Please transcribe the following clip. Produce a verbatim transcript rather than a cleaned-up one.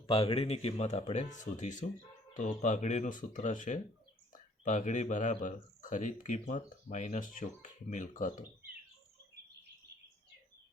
પાઘડીની કિંમત આપણે શોધીશું. તો પાઘડીનું સૂત્ર છે પાઘડી બરાબર ખરીદ કિંમત માઇનસ ચોખ્ખી મિલકતો.